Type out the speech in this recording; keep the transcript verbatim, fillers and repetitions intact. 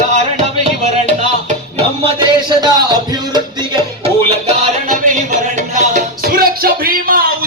ಕಾರಣವೇ ಇವರಣ್ಣ. ನಮ್ಮ ದೇಶದ ಅಭಿವೃದ್ಧಿಗೆ ಮೂಲ ಕಾರಣವೇ ಇವರಣ್ಣ. ಸುರಕ್ಷಾ ಭೀಮಾ.